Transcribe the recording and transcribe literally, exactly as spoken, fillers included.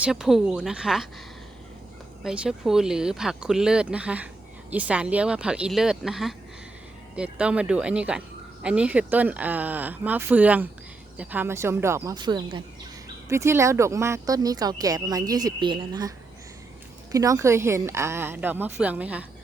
ชะพูนะคะ ใบชะพูหรือผักคุณเลิศนะคะ อีสานเรียกว่าผักอีเลิศนะคะ เดี๋ยวต้องมาดูอันนี้ก่อน อันนี้คือต้นเอ่อมะเฟือง จะพามาชมดอกมะเฟืองกัน ปีที่แล้วดกมากต้นนี้เก่าแก่ประมาณ ยี่สิบ ปีแล้วนะคะ พี่น้องเคยเห็นอาดอกมะเฟืองไหมคะ?